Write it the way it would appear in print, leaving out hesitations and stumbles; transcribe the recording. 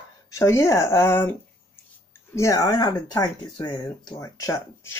So yeah, I had a tank experience, like